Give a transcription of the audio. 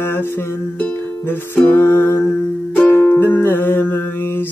Laughing, the fun, the memories.